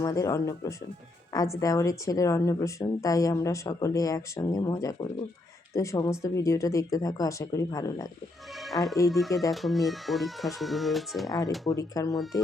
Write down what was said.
আমাদের অন্নপ্রাশন। আজ দেওরের ছেলের অন্নপ্রাশন, তাই আমরা সকলে একসঙ্গে মজা করব। তো সমস্ত ভিডিওটা দেখতে থাকো, আশা করি ভালো লাগবে। আর এইদিকে দেখো মেয়ের পরীক্ষা শুরু হয়েছে, আর এই পরীক্ষার মধ্যে।